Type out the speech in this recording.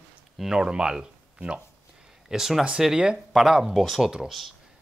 normal. No. Es una serie para vosotros.